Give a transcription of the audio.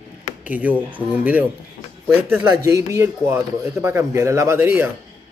Que yo subí un video. Pues esta es la JBL 4. Este es para cambiarle la batería.